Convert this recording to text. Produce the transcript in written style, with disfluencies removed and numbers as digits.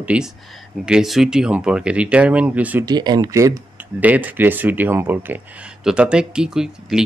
Notice gratuity সম্পৰ্কে, retirement gratuity and death gratuity সম্পৰ্কে। তো তাতে কি কি?